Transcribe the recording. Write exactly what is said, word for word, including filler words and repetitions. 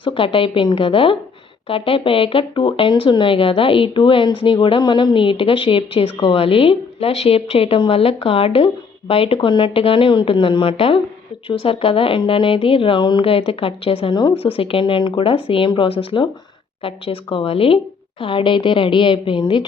So cut అయిపోయింది కదా. Cut అయిపోయాక టూ ఎండ్స్ ఉన్నాయి కదా, ఈ టూ ఎండ్స్ని కూడా మనం నీట్గా షేప్ చేసుకోవాలి. ఇలా షేప్ చేయటం వల్ల కార్డ్ బయట కొన్నట్టుగానే ఉంటుందన్నమాట. చూసారు కదా, ఎండ్ అనేది రౌండ్గా అయితే కట్ చేశాను. So second end కూడా సేమ్ ప్రాసెస్లో కట్ చేసుకోవాలి. కార్డ్ అయితే రెడీ అయిపోయింది.